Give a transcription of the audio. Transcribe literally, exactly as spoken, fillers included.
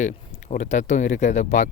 ஒரு தத்துவம் இருக்கிறத பார்க்க.